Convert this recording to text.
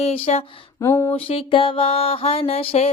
మూషికవాహన.